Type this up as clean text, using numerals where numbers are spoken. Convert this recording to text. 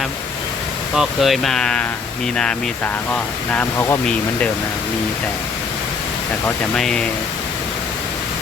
ก็เคยมามีนามีสาก็น้ำเขาก็มีเหมือนเดิมนะมีแต่ เขาจะไม่